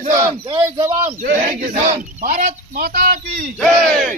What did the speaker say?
జై జవాన్, జై కిసాన్, భారత్ మాతా కీ జై.